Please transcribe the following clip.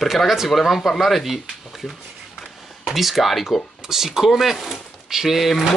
Perché ragazzi volevamo parlare di... Occhio. Di scarico. Siccome c'è